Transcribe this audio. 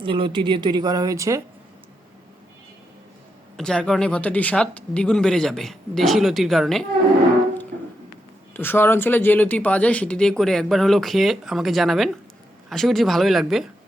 লতি দিয়ে তৈরি করা হয়েছে, যার কারণে ভর্তাটির স্বাদ দ্বিগুণ বেড়ে যাবে দেশি লতির কারণে। তো শহর অঞ্চলে যে লতি পাওয়া যায় সেটি দিয়ে করে একবার হলেও খেয়ে আমাকে জানাবেন, আশা করছি ভালোই লাগবে।